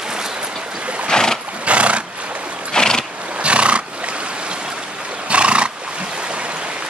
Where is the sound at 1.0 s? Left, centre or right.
Centre.